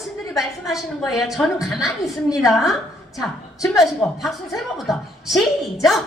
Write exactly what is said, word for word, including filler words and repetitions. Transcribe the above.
어르신들이 말씀하시는 거예요. 저는 가만히 있습니다. 자, 준비하시고 박수 세 번부터 시작!